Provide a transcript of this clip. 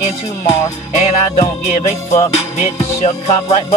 Tomorrow, and I don't give a fuck, bitch. A cop right.